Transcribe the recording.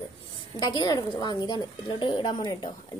ഉണ്ടാക്കിയത് വാങ്ങിയതാണ്. ഇതിലോട്ട് ഇടാൻ പോണേ കേട്ടോ.